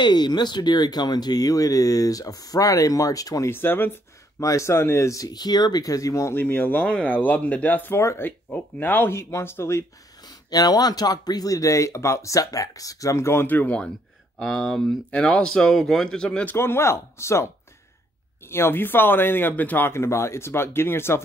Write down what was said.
Hey, Mr. Deery coming to you. It is a Friday, March 27th. My son is here because he won't leave me alone, and I love him to death for it. Oh, now he wants to leave. And I want to talk briefly today about setbacks, because I'm going through one. And also going through something that's going well. So, you know, if you followed anything I've been talking about, it's about giving yourself